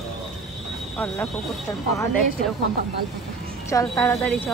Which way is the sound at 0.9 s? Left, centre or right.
Centre.